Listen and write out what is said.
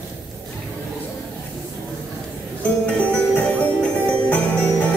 (no speech)